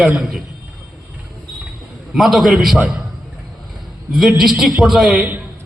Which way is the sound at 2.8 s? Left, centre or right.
Right.